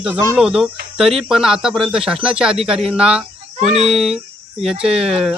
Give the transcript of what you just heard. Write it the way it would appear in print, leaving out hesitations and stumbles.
इथं जमलो होतो, तरी पण आतापर्यंत शासनाचे अधिकारी ना कोणी याचे.